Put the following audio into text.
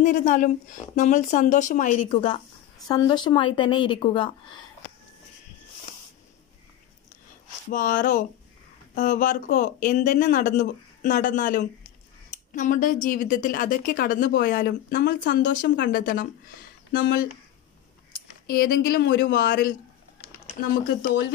എന്നിരുന്നാലും നമ്മൾ സന്തോഷമായിരിക്കുക, സന്തോഷമായി തന്നെ ഇരിക്കുക. വാറോ വർക്കോ എന്തുതന്നെ നടന്നാലും നമ്മുടെ ജീവിതത്തിൽ അതൊക്കെ കടന്നു പോയാലും നമ്മൾ സന്തോഷം കണ്ടെത്തണം. നമ്മൾ ഏതെങ്കിലും ഒരു വാറിൽ നമുക്ക് തോൽവി.